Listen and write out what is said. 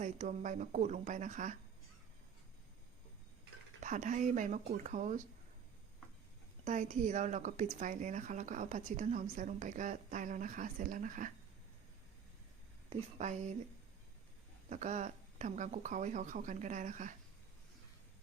ส่ตัวใบมะกรูดลงไปนะคะ ผัดให้ใบมะกรูดเขา ได้ที่แล้วเราก็ปิดไฟเลยนะคะ แล้วก็เอาผักชีต้นหอมใส่ลงไปก็ได้แล้วนะคะ เสร็จแล้วนะคะ ปิดไฟ แล้วก็ทำการคลุกเคล้าให้เขาเข้ากันก็ได้นะคะ